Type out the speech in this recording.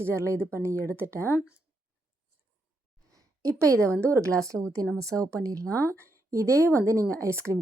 ஜாரில் இது பண்ணி எடுத்துட்டேன். இப்போ இதை வந்து ஒரு கிளாஸில் ஊற்றி நம்ம சர்வ் பண்ணிடலாம். இதே வந்து நீங்கள் ஐஸ்கிரீம்.